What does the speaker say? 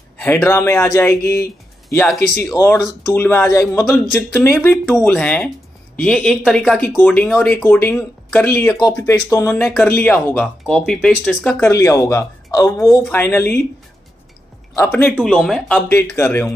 Hedra में आ जाएगी या किसी और टूल में आ जाएगी। मतलब जितने भी टूल हैं ये एक तरीका की कोडिंग है और ये कोडिंग कर ली है, कॉपी पेस्ट तो उन्होंने कर लिया होगा, कॉपी पेस्ट इसका कर लिया होगा, अब वो फाइनली अपने टूलों में अपडेट कर रहे होंगे।